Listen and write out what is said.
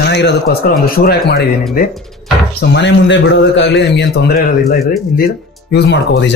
ಚೆನ್ನಾಗಿರೋದಕ್ಕೋಸ್ಕರ ಒಂದು shoe rack ಮಾಡಿದ್ದೀನಿ ಇಲ್ಲಿ. ಸೊ ಮನೆ ಮುಂದೆ ಬಿಡೋದಕ್ಕಾಗ್ಲಿ ನಿಮ್ಗೆ ಏನು ತೊಂದರೆ ಇರೋದಿಲ್ಲ, ಇದು ಇಲ್ಲಿ ಯೂಸ್ ಮಾಡ್ಕೋಬೋದು.